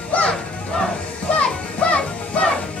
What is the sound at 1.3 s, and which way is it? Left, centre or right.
Music, left.